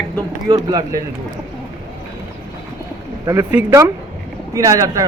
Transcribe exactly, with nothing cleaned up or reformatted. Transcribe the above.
একদম pure blood লাইনের কবুতর। তাহলে ফিক্স দাম? তিন হাজার টাকা।